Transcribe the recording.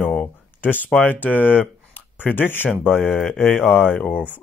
Despite the prediction by AI or